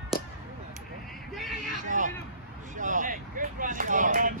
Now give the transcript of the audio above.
Sharp. Sharp. Good running.